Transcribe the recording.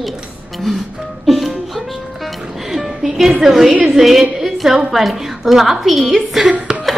Because the way you say it is so funny. Lapis.